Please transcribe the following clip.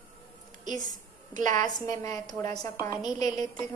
इस ग्लास में मैं थोड़ा सा पानी ले लेती हूँ।